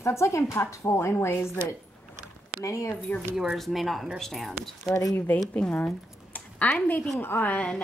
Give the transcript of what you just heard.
That's like impactful in ways that many of your viewers may not understand. What are you vaping on? I'm vaping on